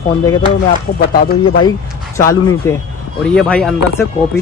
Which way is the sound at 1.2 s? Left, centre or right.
Left.